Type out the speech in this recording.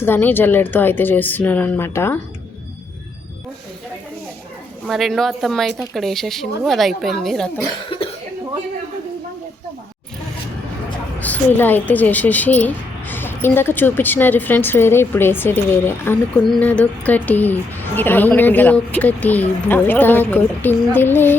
దాన్ని జల్లెడతో అయితే చేస్తున్నారు అనమాట. మా రెండో అత్తమ్మ అయితే అక్కడ వేసేసిండ్రు, అది అయిపోయింది రథం. సో ఇలా అయితే చేసేసి ఇందాక చూపించిన రిఫరెన్స్ వేరే, ఇప్పుడు వేసేది వేరే. అనుకున్నదొక్కటి అయినది ఒక్కటి, బోల్తా కొట్టిందిలే.